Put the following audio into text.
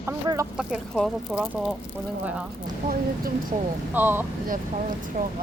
한 블럭 딱 이렇게 걸어서 돌아서 오는 거야. 어, 이제 좀 더워. 어. 이제 바로 들어가.